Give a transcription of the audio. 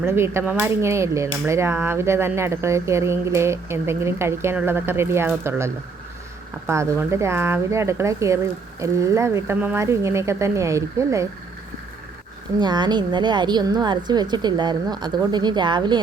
നമ്മൾ വീട്ടമ്മമാരിങ്ങനെയല്ലേ, നമ്മൾ രാവിലെ തന്നെ അടുക്കളയിൽ കയറിയെങ്കിലേ എന്തെങ്കിലും കഴിക്കാനുള്ളതൊക്കെ റെഡിയാകത്തുള്ളല്ലോ. അപ്പോൾ അതുകൊണ്ട് രാവിലെ അടുക്കളയിൽ കയറി എല്ലാ വീട്ടമ്മമാരും ഇങ്ങനെയൊക്കെ തന്നെയായിരിക്കും അല്ലേ. ഞാൻ ഇന്നലെ അരിയൊന്നും അരച്ച് വെച്ചിട്ടില്ലായിരുന്നു. അതുകൊണ്ട് ഇനി രാവിലെ.